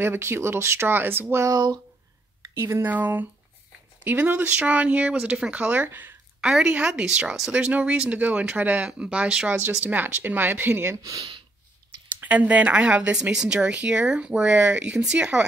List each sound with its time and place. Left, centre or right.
0.0 s speech: right
1.5 s speech: right
2.4 s speech: right
2.8 s speech: right
6.4 s speech: centre
9.5 s speech: right
11.0 s speech: right
12.2 s speech: right